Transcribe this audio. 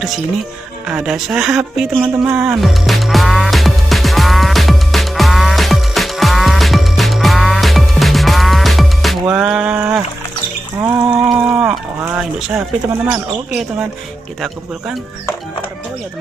Di sini ada sapi teman-teman. Wah, oh, wah, induk sapi teman-teman. Oke teman, kita kumpulkan dengan kerbau ya teman.